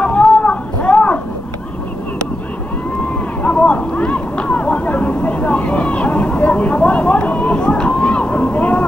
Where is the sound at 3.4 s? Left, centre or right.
Left.